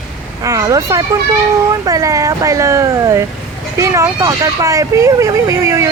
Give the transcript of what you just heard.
รถไฟปูนปูนไปแล้วไปเลย พี่น้องเกาะกันไปพี่วิววิววิววิว